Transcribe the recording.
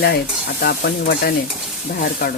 आहेत. आता आपण हे वाटाणे बाहेर काढू.